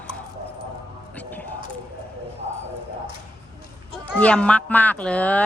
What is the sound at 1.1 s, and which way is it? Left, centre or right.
Music, centre.